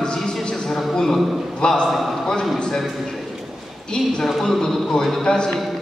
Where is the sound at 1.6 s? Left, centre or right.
Left.